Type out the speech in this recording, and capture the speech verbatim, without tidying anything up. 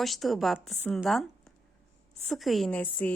Boş tığ battısından sık iğnesi.